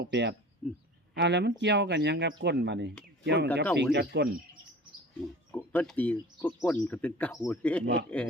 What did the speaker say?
98 เอาแล้วมันเกี่ยวกันหยังกับก้นบัดนี้ เกี่ยวกันกับปิงกัดก้น เพิ่นตีก้นก็เป็นเก้าเด้ บ่